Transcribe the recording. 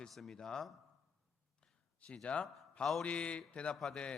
읽습니다. 시작. 바울이 대답하되.